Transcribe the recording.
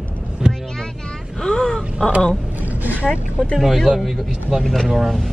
Mañana. Uh-oh. The heck? What did we do? No, he's letting me know to go around.